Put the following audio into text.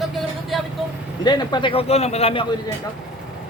Hindi, nagpa-take out ko na marami ako i-take out.